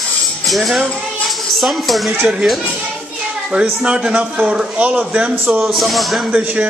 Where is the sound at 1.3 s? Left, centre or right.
Centre.